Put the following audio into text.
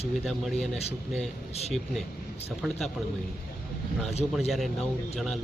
સુવિધા મળી અને શીપને સફળતા પણ મળી. પણ હજુ પણ જ્યારે 9 જણા.